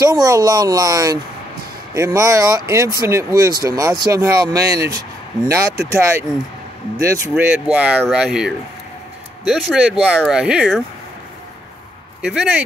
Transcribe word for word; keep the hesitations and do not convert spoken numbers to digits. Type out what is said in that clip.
Somewhere along the line, in my infinite wisdom, I somehow managed not to tighten this red wire right here. This red wire right here, if it ain't